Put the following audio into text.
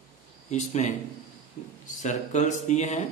इसमें सर्कल्स दिए हैं।